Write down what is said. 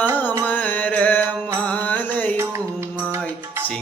താമരമാലയുമായി.